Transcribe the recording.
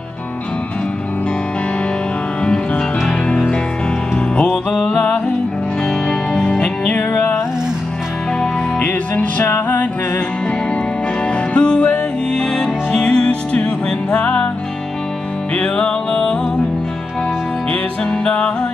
Oh, the light in your eyes isn't shining the way it used to, and I feel our love isn't dying.